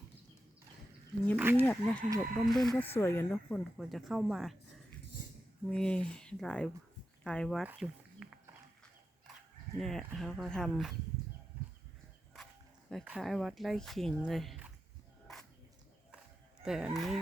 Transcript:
เงียบๆนะสงบร่มรื่นก็สวยอยู่นะคนควรจะเข้ามา มีหลายหลายวัดอยู่ เนี่ยเขาก็ทำ คล้ายๆวัดไร่ขิงเลย แต่อันนี้